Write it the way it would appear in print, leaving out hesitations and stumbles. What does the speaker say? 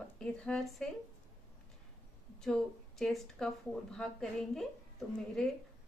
इधर से जो चेस्ट का 4 भाग करेंगे तो मेरे